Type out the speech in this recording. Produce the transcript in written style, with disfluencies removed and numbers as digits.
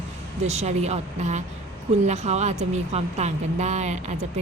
The Chariot นะคะ คุณและเขาอาจจะมีความต่างกันได้ อาจจะเป็น